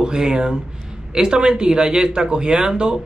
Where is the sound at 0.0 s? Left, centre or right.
Right.